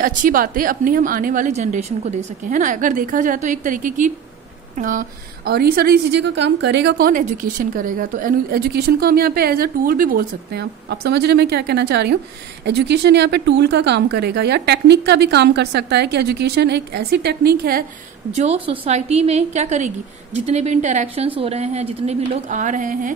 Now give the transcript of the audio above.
अच्छी बातें अपनी हम आने वाले जनरेशन को दे सकें, है ना। अगर देखा जाए तो एक तरीके की और ये सारी चीज़ें का काम करेगा कौन? एजुकेशन करेगा। तो एजुकेशन को हम यहाँ पे as a tool भी बोल सकते हैं। आप समझ रहे हैं मैं क्या कहना चाह रही हूँ? एजुकेशन यहाँ पे टूल का काम करेगा या टेक्निक का भी काम कर सकता है कि एजुकेशन एक ऐसी टेक्निक है जो सोसाइटी में क्या करेगी, जितने भी इंटरेक्शंस हो रहे हैं, जितने भी लोग आ रहे हैं।